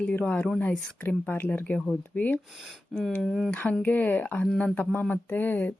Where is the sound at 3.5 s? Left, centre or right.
Centre.